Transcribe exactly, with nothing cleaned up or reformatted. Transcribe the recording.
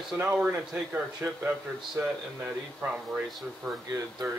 So now we're going to take our chip after it's set in that EEPROM eraser for a good thirty.